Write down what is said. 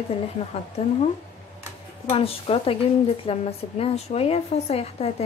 اللي إحنا حاطينها. طبعا الشوكولاتة جمدت لما سيبناها شوية فسيحتها تاني.